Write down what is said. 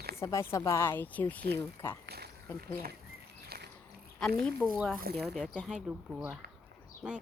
สบายๆ ชิวๆค่ะ เพื่อนๆ อันนี้บัว เดี๋ยวจะให้ดูบัว แม่